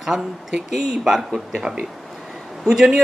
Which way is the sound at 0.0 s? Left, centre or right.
Centre.